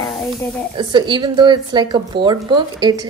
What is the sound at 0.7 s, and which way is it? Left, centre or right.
Speech, centre.